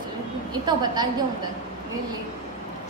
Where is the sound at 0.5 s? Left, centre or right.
Centre.